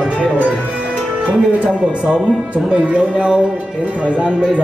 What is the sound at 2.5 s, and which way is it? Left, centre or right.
Speech, right.